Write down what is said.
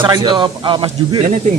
Serahin ke Mas Jubir. Anything.